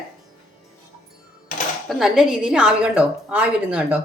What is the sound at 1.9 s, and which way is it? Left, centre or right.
A woman's voice, centre.